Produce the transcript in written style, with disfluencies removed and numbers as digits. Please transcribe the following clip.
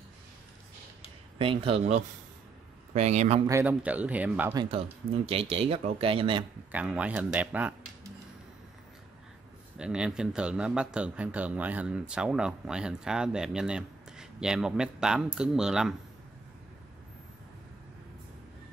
Phen thường luôn. Phen em không thấy đóng chữ thì em bảo phen thường, nhưng chạy chỉ rất là ok nha anh em, cần ngoại hình đẹp đó. Để anh em khinh thường nó bắt thường phen thường, ngoại hình xấu đâu, ngoại hình khá đẹp nha anh em. Dài 1m8, cứng 15.